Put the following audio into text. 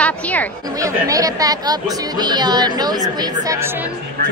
Up here, we have made it back up to the nosebleed section.